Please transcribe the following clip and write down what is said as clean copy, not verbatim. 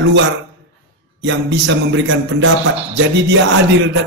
Luar yang bisa memberikan pendapat. Jadi dia adil dan